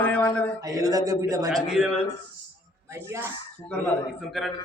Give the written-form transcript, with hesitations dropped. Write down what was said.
అయ్యలు దగ్గర బిడ్డ మంచిగా. సుంకర.